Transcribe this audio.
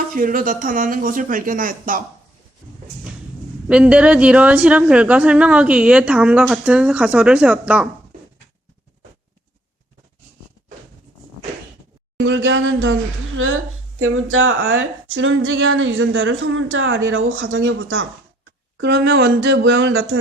비율로 나타나는 것을 발견하였다. 멘델은 이러한 실험 결과 설명하기 위해 다음과 같은 가설을 세웠다. 둥글게 하는 유전자를 대문자 R, 주름지게 하는 유전자를 소문자 r이라고 가정해보자. 그러면 원두의 모양을 나타내는.